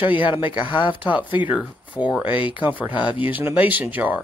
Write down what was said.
Show you how to make a hive top feeder for a comfort hive using a mason jar.